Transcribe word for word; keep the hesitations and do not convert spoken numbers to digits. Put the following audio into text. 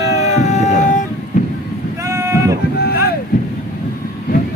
Sekarang.